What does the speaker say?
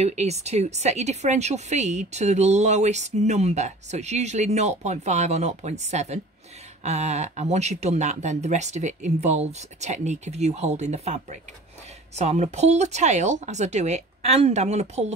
Is to set your differential feed to the lowest number. So it's usually 0.5 or 0.7. And once you've done that, then the rest of it involves a technique of you holding the fabric. So I'm going to pull the tail as I do it, and I'm going to pull the